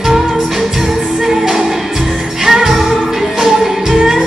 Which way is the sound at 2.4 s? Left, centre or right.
Centre.